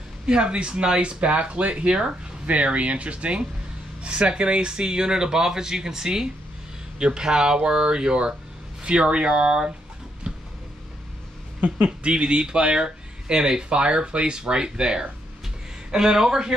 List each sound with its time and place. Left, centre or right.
0.3 s speech: right
2.4 s speech: right
10.3 s a sound: right
11.6 s speech: right; by 16.5 s centre